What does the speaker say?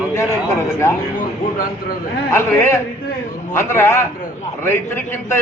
ವಿಜ್ಞಾನ ಅಂತಾರ ಅದಕ್ಕ. ಅಲ್ರಿ, ಅಂದ್ರ ರೈತರಿಗಿಂತ.